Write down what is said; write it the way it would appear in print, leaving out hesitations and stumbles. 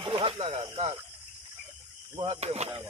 দু হাত লাগা, কার দু হাত দিয়ে মার।